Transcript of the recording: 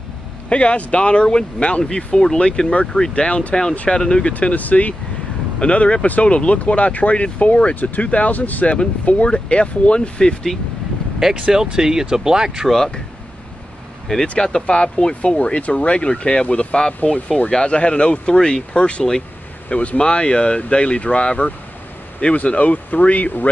Hey guys, Don Irwin, Mountain View Ford Lincoln Mercury, downtown Chattanooga, Tennessee. Another episode of Look What I Traded For. It's a 2007 Ford F-150 XLT. It's a black truck, and it's got the 5.4. It's a regular cab with a 5.4. Guys, I had an 03 personally. It was my daily driver. It was an 03.